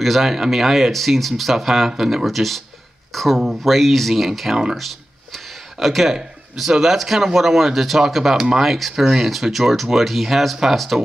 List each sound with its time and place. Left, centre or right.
0.0 s speech: centre
4.7 s a sound: centre
6.5 s speech: centre